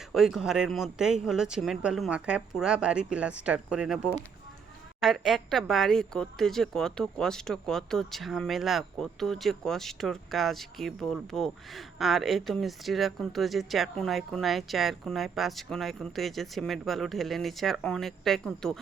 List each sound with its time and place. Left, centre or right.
0.1 s speech: centre